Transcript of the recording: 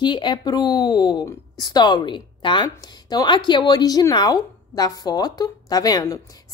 Aqui é pro story, tá? Então, aqui é o original da foto, tá vendo?